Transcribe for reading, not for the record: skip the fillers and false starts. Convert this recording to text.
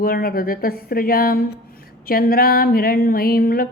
सुवर्णरजतस्रजां चन्द्रां हिरण्मयीं.